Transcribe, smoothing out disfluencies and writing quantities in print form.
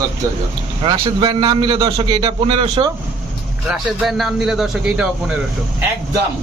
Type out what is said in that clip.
টাকা। রাশেদ ভাইয়ের নাম নিলে দর্শক এটা 1500, রাশেদ ভাইয়ের নাম নিলে দর্শক এইটাও 1500। একদম।